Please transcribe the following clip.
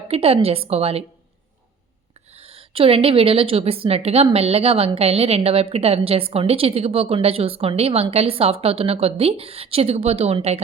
Turn చేసుకోవాలి. చూడండి, వీడియోలో చూపిస్తున్నట్టుగా మెల్లగా వంకాయల్ని రెండో వైపుకి టర్న్ చేసుకోండి. చితికిపోకుండా చూసుకోండి. వంకాయలు సాఫ్ట్ అవుతున్న కొద్దీ చితికిపోతూ ఉంటాయి.